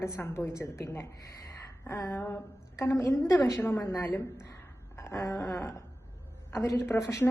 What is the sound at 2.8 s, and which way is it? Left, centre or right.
Speech, left.